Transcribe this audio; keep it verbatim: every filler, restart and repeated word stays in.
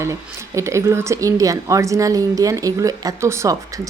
এটা এগুলো হচ্ছে ইন্ডিয়ান, অরিজিনাল ইন্ডিয়ান। এগুলো এত সফট।